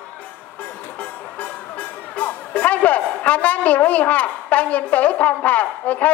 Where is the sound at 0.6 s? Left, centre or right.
Left.